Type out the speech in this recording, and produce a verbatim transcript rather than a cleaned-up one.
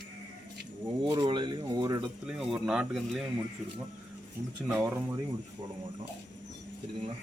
ஒவ்வொரு வலையிலையும் ஒவ்வொரு இடத்துலையும் ஒவ்வொரு நாட்டுக்கந்துலேயும் முடிச்சிருக்கோம். முடிச்சு நவர்ற மாதிரியும் முடிச்சு போட மாட்டோம், தெரியுதுங்களா?